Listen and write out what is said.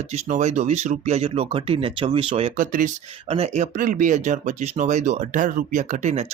25નો વાયદો 20 રૂપિયા જેટલો ઘટીને 2631 અને એપ્રિલ 2025નો વાયદો 18 રૂપિયા ઘટીને.